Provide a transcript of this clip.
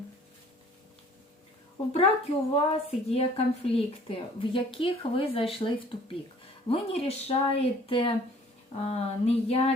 В браке у вас є конфлікти, в яких ви зайшли в тупик. Ви не рішаєте ніякі.